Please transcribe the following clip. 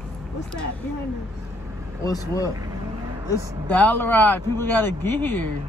What's that behind us? What's what? It's Dollaride. People gotta get here.